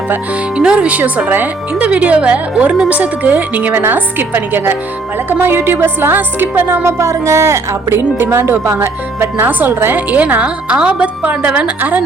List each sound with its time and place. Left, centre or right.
0.5 s a woman's voice: centre; by 6.8 s right
6.8 s speech: right